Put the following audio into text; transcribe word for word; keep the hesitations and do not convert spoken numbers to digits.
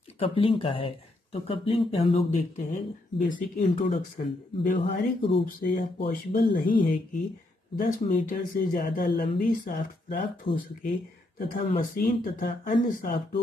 Coupling का है। तो कपलिंग पे हम लोग देखते हैं बेसिक इंट्रोडक्शन। व्यवहारिक रूप से यह पॉसिबल नहीं है कि दस मीटर से ज़्यादा लंबी शाफ्ट प्राप्त हो सके तथा मशीन तथा अन्य शाफ्टों।